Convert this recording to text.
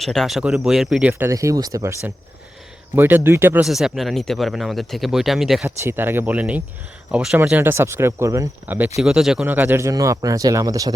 সেটা আশা করি বইয়ের পিডিএফটা দেখেই বুঝতে পারছেন। বইটা দুইটা প্রসেসে আপনারা নিতে পারবেন আমাদের থেকে। বইটা আমি দেখাচ্ছি, তার আগে বলে নেই, অবশ্যই আমার চ্যানেলটা সাবস্ক্রাইব করবেন। আর ব্যক্তিগত যে কোনো কাজের জন্য আপনারা চাইলে আমাদের সাথে।